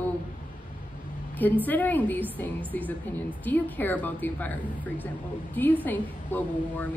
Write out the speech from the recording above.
Considering these things, these opinions, do you care about the environment, for example? Do you think global warming